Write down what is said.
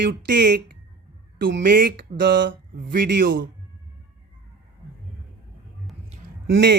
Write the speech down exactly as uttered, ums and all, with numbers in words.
You take to make the video? Next.